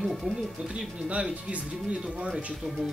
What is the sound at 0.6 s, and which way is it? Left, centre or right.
Speech, right.